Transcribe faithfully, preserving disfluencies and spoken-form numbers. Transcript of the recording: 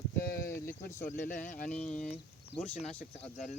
फक्त लिक्विड सोडलेलं आहे आणि बुरशीनाशकचा हात झालेला.